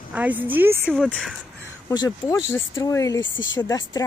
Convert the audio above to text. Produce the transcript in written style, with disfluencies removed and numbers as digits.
А здесь вот уже позже строились еще до